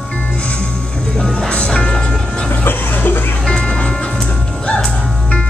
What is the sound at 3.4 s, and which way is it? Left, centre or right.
Music, left.